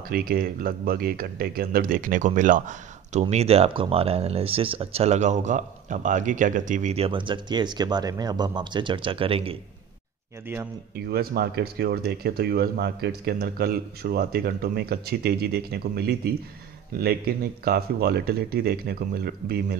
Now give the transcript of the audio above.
आखिरी के लगभग एक घंटे के अंदर देखने को मिला। तो उम्मीद है आपको हमारा एनालिसिस अच्छा लगा होगा। अब आगे क्या गतिविधियां बन सकती है इसके बारे में अब हम आपसे चर्चा करेंगे। यदि हम यूएस मार्केट्स की ओर देखें तो यूएस मार्केट्स के अंदर कल शुरुआती घंटों में एक अच्छी तेज़ी देखने को मिली थी, लेकिन एक काफ़ी वॉलेटिलिटी देखने को मिल।